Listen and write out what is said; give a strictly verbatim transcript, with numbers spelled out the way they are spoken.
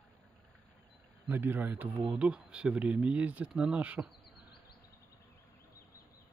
Набирает воду, все время ездит на нашу.